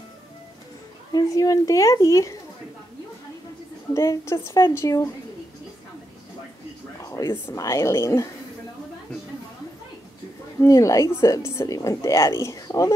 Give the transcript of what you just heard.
There's you and Daddy. Daddy just fed you. Oh, he's smiling. He likes it sitting with Daddy. Oh,